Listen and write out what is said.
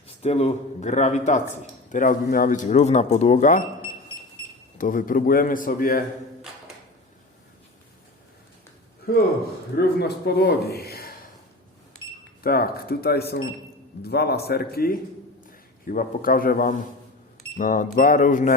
W stylu grawitacji. Teraz by miała być równa podłoga. To wypróbujemy sobie równość podłogi. Tak, tutaj są dwa laserki. Chyba pokażę Wam na dwa różne.